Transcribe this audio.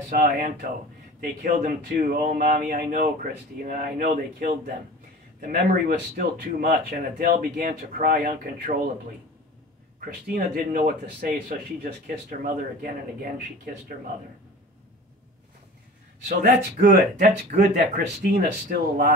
Saw Anto. They killed him too. Oh, Mommy, I know, Christina. I know they killed them. The memory was still too much, and Adele began to cry uncontrollably. Christina didn't know what to say, so she just kissed her mother again and again. She kissed her mother. So that's good. That's good that Christina's still alive.